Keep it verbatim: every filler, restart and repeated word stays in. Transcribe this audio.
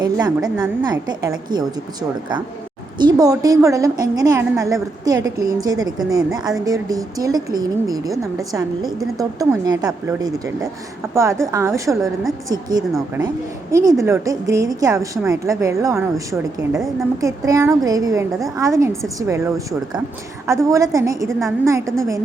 എല്ലാം കൂടെ നന്നായിട്ട് ഇളക്കി യോജിപ്പിച്ച് കൊടുക്കാം. ഈ ബോട്ടിയും കുടലും എങ്ങനെയാണ് നല്ല വൃത്തിയായിട്ട് ക്ലീൻ ചെയ്തെടുക്കുന്നതെന്ന് അതിന്റെ ഒരു detailed cleaning video നമ്മുടെ ചാനലിൽ ഇതിന് തൊട്ട് മുന്നേയായിട്ട് അപ്ലോഡ് ചെയ്തിട്ടുണ്ട്. അപ്പോൾ അത് ആവശ്യമുള്ളവരൊന്ന് ചെക്ക് ചെയ്ത് നോക്കണേ. ഇനി ഇതിലോട്ട് ഗ്രേവിക്ക് ആവശ്യമായിട്ടുള്ള വെള്ളമാണ് ഒഴിച്ചു കൊടുക്കേണ്ടത്. നമുക്ക് എത്രയാണോ ഗ്രേവി വേണ്ടത് അതിനനുസരിച്ച് വെള്ളം ഒഴിച്ചു കൊടുക്കാം. അതുപോലെ തന്നെ ഇത് നന്നായിട്ടൊന്ന്.